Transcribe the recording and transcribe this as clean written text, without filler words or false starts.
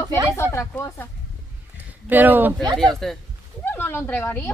Es otra cosa. Pero ¿Entregaría usted? Yo no lo entregaría.